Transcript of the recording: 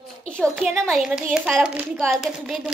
शौकी है ना हमारी, मैं तो ये सारा कुछ निकाल के तुझे दूँ।